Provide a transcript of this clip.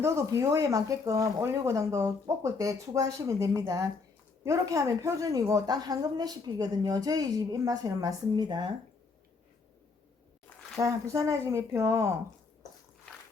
당도도 비효에 맞게끔 올리고당도 볶을 때 추가하시면 됩니다. 이렇게 하면 표준이고 딱 황금 레시피거든요. 저희 집 입맛에는 맞습니다. 자, 부산아지매표.